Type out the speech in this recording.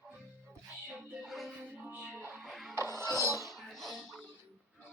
Щоб тебе.